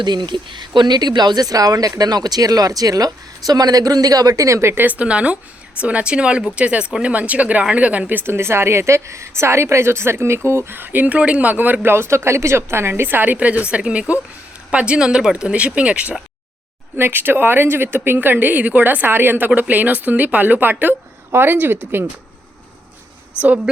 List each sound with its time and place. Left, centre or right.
0.9 s speech: right
4.7 s speech: right
8.2 s a woman's voice: right
17.0 s speech: right
23.7 s speech: centre